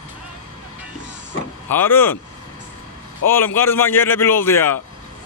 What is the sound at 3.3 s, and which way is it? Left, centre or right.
A man's voice, centre.